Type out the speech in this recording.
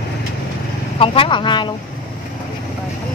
Không phát lần hai luôn.